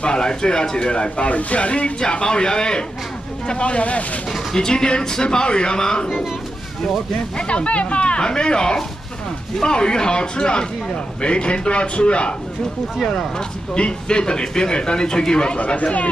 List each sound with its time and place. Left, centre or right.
0.0 s speech: left
1.3 s speech: left
2.0 s speech: left
3.4 s a man's voice: left
4.6 s speech: left
7.3 s a man's voice: left
8.2 s a man's voice: left
13.0 s speech: centre
13.7 s a man's voice: left
15.6 s speech: left